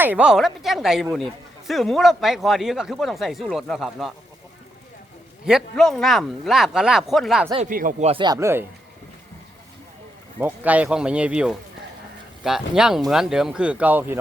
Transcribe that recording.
เว้าแล้วไปจังใดบุนี่ซื้อหมูแล้วไปข้อดีก็คือบ่ต้องใส่สู้รสเนาะครับเนาะ เฮ็ดลงน้ำลาบก็ลาบคนลาบใส่พริกข้าวคั่วแซ่บเลย หมกไก่ของแม่ใหญ่วิว ก็ยังเหมือนเดิมคือเก่าพี่น้อง